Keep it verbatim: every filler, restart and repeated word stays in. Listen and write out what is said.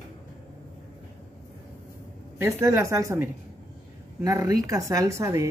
Esta es la salsa, miren. Una rica salsa de